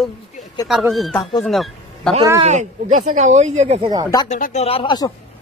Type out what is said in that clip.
কার কাছে দাঁড় করে নাও, দাঁড় করে নিছো। গেছে গা, ওই যে গেছে গা। ডাক দাও, ডাক দাও, আর আসো।